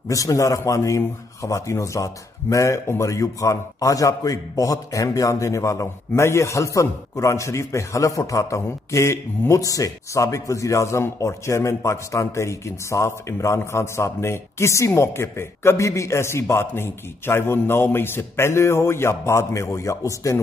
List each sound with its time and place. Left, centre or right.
0.1 s a man's voice: left